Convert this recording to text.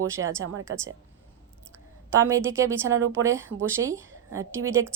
বসে আছে আমার কাছে। তো আমি এদিকে বিছানার উপরে বসেই টিভি দেখছি।